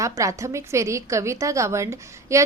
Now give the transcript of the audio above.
प्राथमिक फेरी कविता गावंड.